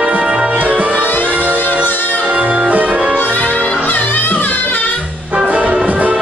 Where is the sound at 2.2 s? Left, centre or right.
Right.